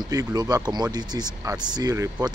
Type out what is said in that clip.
Global Commodities at Sea reported.